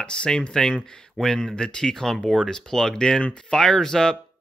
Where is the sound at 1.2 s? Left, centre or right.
Centre.